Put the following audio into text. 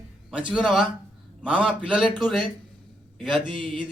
మంచిగున్నావా మామ, పిల్లలు ఎట్లు రే, ఇక అది ఇది.